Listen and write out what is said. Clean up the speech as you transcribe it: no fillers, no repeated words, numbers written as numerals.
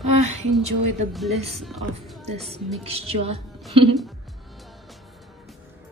Enjoy the bliss of this mixture.